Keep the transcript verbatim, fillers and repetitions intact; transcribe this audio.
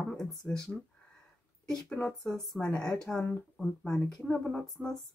Inzwischen. Ich benutze es, meine Eltern und meine Kinder benutzen es.